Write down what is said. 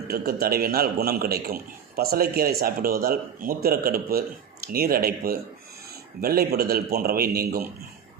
தடவினால் குணம் கிடைக்கும். பசலைக்கீரை சாப்பிடுவதால் மூத்திரக்கடுப்பு, நீரடைப்பு, வெள்ளைப்படுதல் போன்றவை நீங்கும்.